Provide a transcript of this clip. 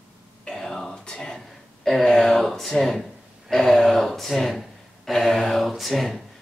Elton. Elton. Elton. Elton.